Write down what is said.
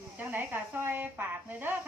จังไดก็ซอยฝากเลยเด้อ